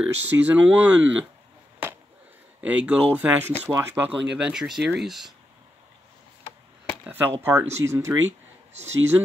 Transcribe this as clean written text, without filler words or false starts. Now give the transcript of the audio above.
Season 1. A good old-fashioned swashbuckling adventure series that fell apart in Season 3. Season